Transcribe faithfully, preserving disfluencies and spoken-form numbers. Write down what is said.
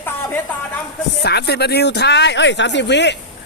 ต่อเพชรต่อดำ สามสิบนาทีสุดท้าย เอ้ยสามสิบวิ